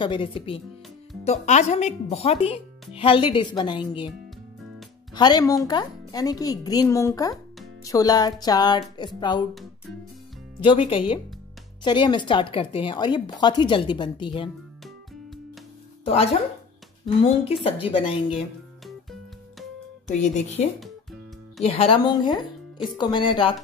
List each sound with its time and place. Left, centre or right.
0.0 s speech: left
5.1 s speech: centre
10.6 s speech: left
16.0 s speech: left
20.1 s speech: left
21.6 s speech: left